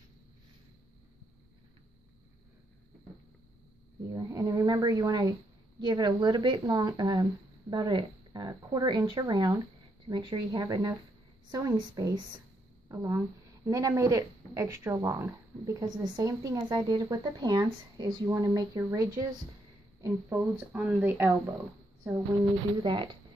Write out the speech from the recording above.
And remember, you want to give it a little bit long, about a quarter inch around, to make sure you have enough sewing space along. And then I made it extra long because the same thing as I did with the pants is you want to make your ridges and folds on the elbow. So when you do that,